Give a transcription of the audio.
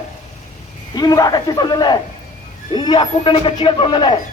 திமுக கட்சி சொல்லல, இந்தியா கூட்டணி கட்சிகள் சொல்லல.